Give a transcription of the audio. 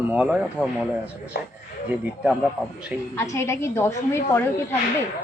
মহালয় অথবা মহালয়ের আশেপাশে যে দিকটা আমরা পাবো সেই। আচ্ছা, এটা কি দশমীর পরেও কি থাকবে?